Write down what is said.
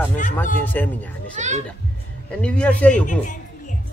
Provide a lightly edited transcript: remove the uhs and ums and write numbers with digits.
Me nso m'adwene sɛ menya ne sɛ, Rhoda, ɛne wiase ayɛ hu.